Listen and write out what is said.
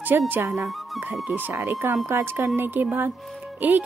जग जाना। घर के सारे कामकाज करने के बाद एक।